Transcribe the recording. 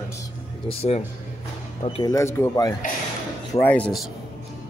It's the same. Okay, let's go by prices.